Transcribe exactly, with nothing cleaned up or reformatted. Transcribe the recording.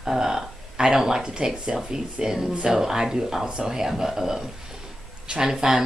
Uh, I don't like to take selfies, and so I do also have a, uh, trying to find.